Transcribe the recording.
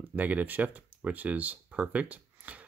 negative shift, which is perfect.